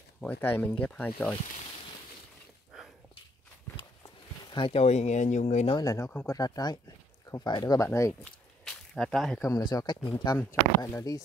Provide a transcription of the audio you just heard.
Mỗi cây mình ghép hai chồi. Hai chồi nhiều người nói là nó không có ra trái. Không phải đâu các bạn ơi. Ra trái hay không là do cách mình chăm, chứ không phải là lý.